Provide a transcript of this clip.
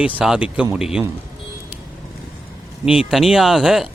சாதிக்க முடியும். நீ தனியாக